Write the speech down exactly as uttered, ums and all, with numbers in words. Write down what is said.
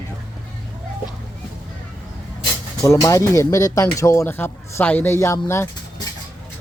ผลไม้ที่เห็นไม่ได้ตั้งโชว์นะครับ ใส่ในยำนะ